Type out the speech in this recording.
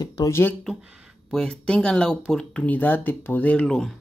Proyecto, pues tengan la oportunidad de poderlo.